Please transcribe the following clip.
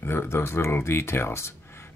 Those little details.